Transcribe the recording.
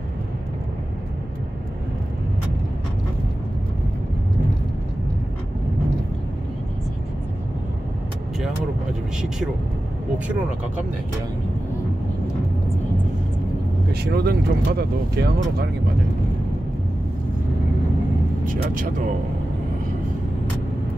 계양으로 빠지면 10km, 5km나 가깝네, 계양이. 그 신호등 좀 받아도 계양으로 가는 게 맞아요. 지하차도.